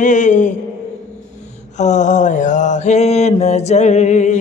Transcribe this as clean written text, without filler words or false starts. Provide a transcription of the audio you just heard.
आया है नजर।